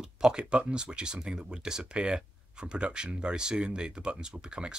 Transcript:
Pocket buttons, which is something that would disappear from production very soon. The buttons would become